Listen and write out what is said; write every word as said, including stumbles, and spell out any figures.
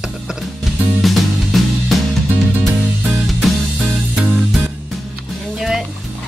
Didn't do it.